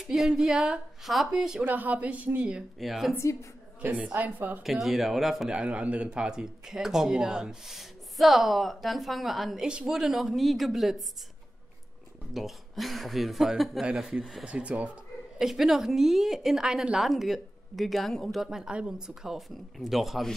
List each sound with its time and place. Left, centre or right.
0.0 s speech: centre
1.6 s speech: right
2.8 s speech: centre
3.8 s speech: right
4.6 s speech: centre
5.5 s speech: centre
12.4 s speech: centre
15.3 s speech: centre
18.4 s speech: centre